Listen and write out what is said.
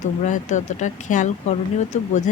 তোমরা হয়তো অতটা খেয়াল করোনি, তো বোঝা।